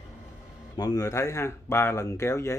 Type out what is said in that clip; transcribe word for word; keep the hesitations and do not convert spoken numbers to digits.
Mọi người thấy ha, ba lần kéo giấy.